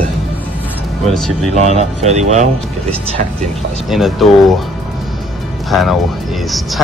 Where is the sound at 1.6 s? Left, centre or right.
Right.